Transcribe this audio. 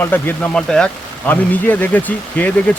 মালটা, ভিয়েতনাম মালটা এক। আমি নিজে দেখেছি, খেয়ে দেখেছি।